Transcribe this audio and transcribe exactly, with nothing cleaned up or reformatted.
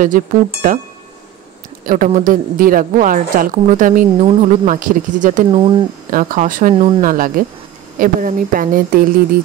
যে পুরটা ওটার মধ্যে দিয়ে রাখবো। আর চাল কুমড়োতে আমি নুন হলুদ মাখিয়ে রেখেছি যাতে নুন খাওয়ার সময় নুন না লাগে। এবার আমি প্যানে তেল দিয়ে দিচ্ছি।